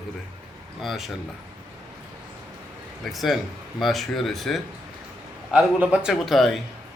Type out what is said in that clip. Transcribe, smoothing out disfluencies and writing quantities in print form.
মাশাআল্লাহ, দেখছেন মা শুয়ে রয়েছে। আরগুলো বাচ্চা কোথায়?